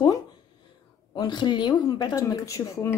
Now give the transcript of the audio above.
ونخليوه من بعد كما كتشوفوا.